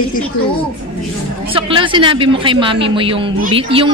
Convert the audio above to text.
82. So, Cleo, sinabi mo kay mami mo yung